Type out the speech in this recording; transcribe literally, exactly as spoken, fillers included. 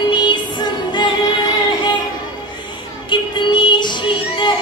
सुंदर है, कितनी शीतल।